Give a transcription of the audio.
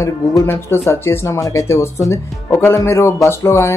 మీరు Google మ్యాప్స్లో search చేసినా మనకైతే వస్తుంది. ఒకవేళ మీరు బస్లో కానీ